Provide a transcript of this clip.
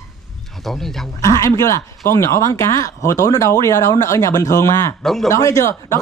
Hồi tối nó đi đâu? À em kêu là con nhỏ bán cá, hồi tối nó đâu có đi đâu đâu, nó ở nhà bình thường mà. Đúng. Đó thấy chưa? Đó.